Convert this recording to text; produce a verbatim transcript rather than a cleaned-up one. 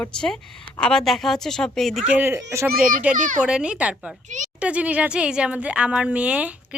করছে। আবার দেখা হচ্ছে, সব এইদিকে সব রেডি টেডি করে নিই তারপর। একটা জিনিস আছে, এই যে আমাদের আমার মেয়ে।